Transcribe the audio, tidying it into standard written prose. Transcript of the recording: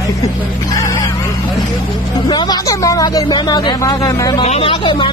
Ma'am आ गए, ma'am आ गए, ma'am आ गए, मैम आ गए, मैम आ गए।